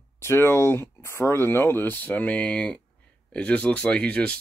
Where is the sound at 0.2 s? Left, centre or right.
Left.